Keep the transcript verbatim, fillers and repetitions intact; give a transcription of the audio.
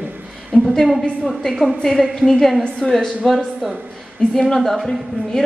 In potem v bistvu tekom cele knjige nasuješ vrsto izjemno dobrih primerov.